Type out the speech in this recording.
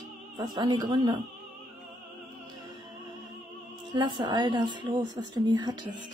Was waren die Gründe? Lasse all das los, was du nie hattest.